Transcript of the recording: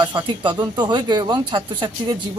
সঠিক তদন্ত হয়ে এবং ছাত্রছাত্রীদের জীবন।